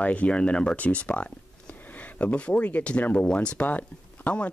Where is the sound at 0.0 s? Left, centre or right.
Left.